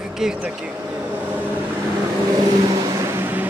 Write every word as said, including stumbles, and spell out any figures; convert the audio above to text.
Каких таких?